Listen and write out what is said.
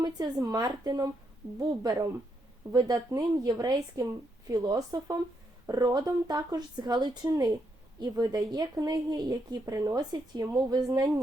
З Мартином Бубером, видатним єврейським філософом, родом також з Галичини, і видає книги, які приносять йому визнання.